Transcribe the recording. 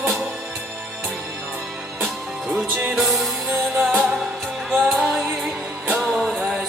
부질없는 아픔과 이별할.